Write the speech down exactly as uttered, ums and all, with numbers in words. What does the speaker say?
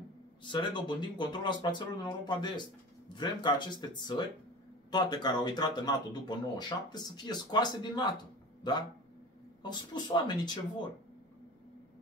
Să redobândim controlul asupra țărilor din Europa de Est. Vrem ca aceste țări, toate care au intrat în NATO după nouăzeci și șapte, să fie scoase din NATO. Da? Au spus oamenii ce vor.